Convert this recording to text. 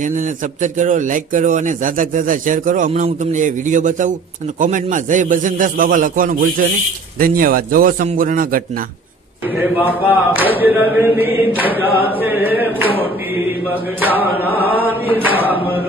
ચેનલને સબસ્ક્રાઈબ કરો, લાઈક કરો અને ઝાઝા ઝાઝા શેર કરો. હમણાં હું તમને એ વિડીયો બતાવું અને કોમેન્ટમાં જય બજરંગદાસ બાબા લખવાનું ભૂલશો નહીં. ધન્યવાદ. જોવો સંપૂર્ણ ઘટના. બાપા બજરંગની ધજા છે મોટી બગદાણાની રામ.